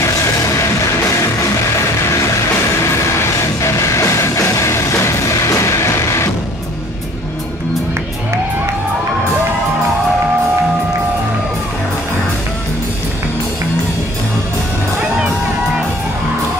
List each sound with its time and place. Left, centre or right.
0.0 s music: left
2.8 s music: left